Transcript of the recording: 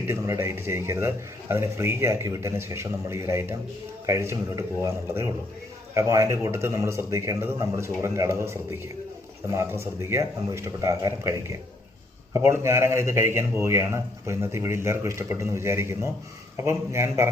നമ്മൾ ഡയറ്റ് ചെയ്യിക്കരുത്. അതിനെ ഫ്രീ ആക്കി വിട്ടതിന് ശേഷം നമ്മൾ ഈ ഒരു ഐറ്റം കഴിച്ച് മുന്നോട്ട് പോകുക എന്നുള്ളതേ ഉള്ളൂ. അപ്പോൾ അതിന്റെ കൂട്ടത്തിൽ നമ്മൾ ശ്രദ്ധിക്കേണ്ടത് നമ്മൾ ചോറിന്റെ അളവ് ശ്രദ്ധിക്കുക, അത് മാത്രം ശ്രദ്ധിക്കുക. നമ്മൾ ഇഷ്ടപ്പെട്ട ആഹാരം കഴിക്കുക. അപ്പോൾ ഞാനങ്ങനെ ഇത് കഴിക്കാൻ പോവുകയാണ്. അപ്പോൾ ഇന്നത്തെ വീഡിയോ എല്ലാവർക്കും ഇഷ്ടപ്പെട്ടെന്ന് വിചാരിക്കുന്നു. അപ്പം ഞാൻ പറഞ്ഞ